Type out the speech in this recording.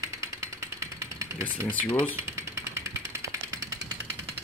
Ele é silencioso.